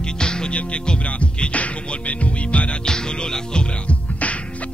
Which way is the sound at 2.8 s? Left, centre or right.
Centre.